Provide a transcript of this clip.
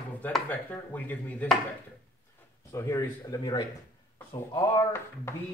Of that vector will give me this vector. So here is, let me write it. So RB.